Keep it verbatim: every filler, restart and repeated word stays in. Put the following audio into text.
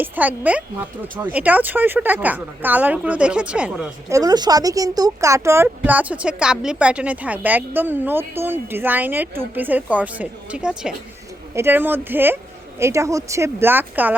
থাকবে মাত্র ছয়শো। এটাও ছয়শো টাকা। ছয়শো টাকা। কালারগুলো দেখেছেন? করা আছে, ঠিক। এগুলো সবই কিন্তু কাটর প্লাস হচ্ছে কাবলি প্যাটার্নে থাকবে। একদম নতুন ডিজাইনের টু পিসের কর্সেট, ঠিক আছে? এটার মধ্যে এটা হচ্ছে ব্ল্যাক কালার।